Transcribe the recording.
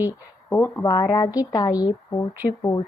ஓம் வாராகி தாயே போற்றி போற்றி.